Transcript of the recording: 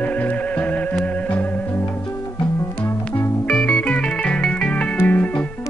(no speech)